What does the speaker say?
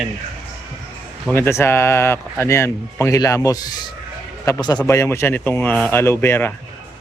Maganda sa ano yan, panghilamos. Tapos sasabayan mo siya nitong aloe vera.